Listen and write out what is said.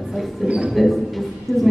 Like sitting like this is his.